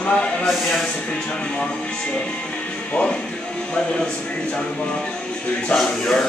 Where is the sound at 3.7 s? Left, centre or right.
Centre.